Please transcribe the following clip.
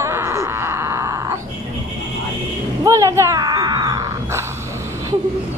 Bulaga!